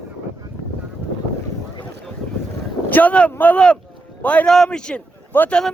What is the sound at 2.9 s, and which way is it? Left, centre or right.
Speech, left.